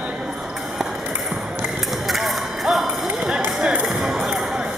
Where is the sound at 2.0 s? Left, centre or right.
Centre.